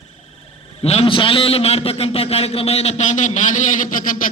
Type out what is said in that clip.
ನಮ್ಮ ಶಾಲೆಯಲ್ಲಿ ಮಾಡ್ತಕ್ಕಂಥ ಕಾರ್ಯಕ್ರಮ ಏನಪ್ಪಾ ಅಂದ್ರೆ ಮಾದರಿಯಾಗಿರ್ತಕ್ಕಂಥ.